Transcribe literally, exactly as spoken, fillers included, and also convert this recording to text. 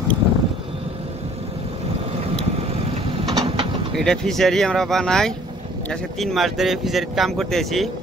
এটা ফিশারি আমরা বানাই, আজকে তিন মাস ধরে ফিশারিতে কাম করতেছি।